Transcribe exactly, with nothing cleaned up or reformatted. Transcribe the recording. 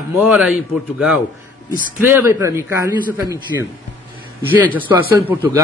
Mora aí em Portugal, escreva aí pra mim, Carlinhos, você tá mentindo. Gente, a situação em Portugal.